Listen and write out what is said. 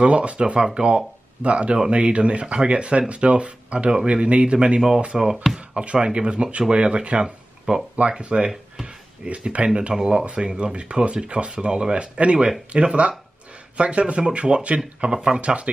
A lot of stuff I've got that I don't need, and if I get sent stuff, I don't really need them anymore, so I'll try and give as much away as I can. But like I say, it's dependent on a lot of things, obviously postage costs and all the rest. Anyway, enough of that. Thanks ever so much for watching. Have a fantastic